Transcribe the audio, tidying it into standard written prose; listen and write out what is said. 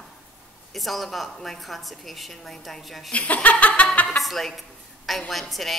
It's all about my constipation, my digestion thing. It's like I went today.